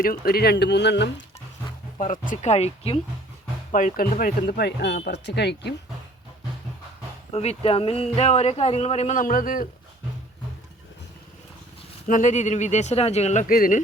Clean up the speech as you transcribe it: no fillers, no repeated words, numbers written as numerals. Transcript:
ഒരു 2-3 എണ്ണം പറിച്ച് കഴിക്കും. പഴുക്കുന്നത് പഴുക്കുന്നത് പറിച്ച് കഴിക്കും. ഇപ്പോൾ വിറ്റാമിന്റെ ഓരോ കാര്യങ്ങൾ പറയുമ്പോൾ നമ്മളത് നല്ല രീതിയിൽ വിദേശ രാജ്യങ്ങളിലൊക്കെ ഇതിന്.